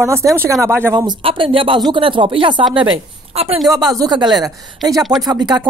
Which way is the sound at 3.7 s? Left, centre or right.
Right.